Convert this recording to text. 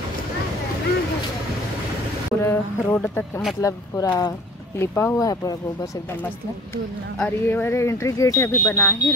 पूरा रोड तक मतलब पूरा लिपा हुआ है पूरा गोबर से एकदम मस्त। और ये वाले एंट्री गेट है, अभी बना ही।